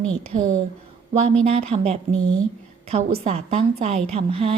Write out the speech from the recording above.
หนิเธอว่าไม่น่าทำแบบนี้ เขาอุตส่าห์ตั้งใจทำให้